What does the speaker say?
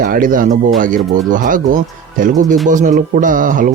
ಆಡಿದ ಅನುಭವ ಆಗಿರ್ಬೋದು ಹಾಗೂ ತೆಲುಗು ಬಿಗ್ ಬಾಸ್ನಲ್ಲೂ ಕೂಡ ಹಲವು.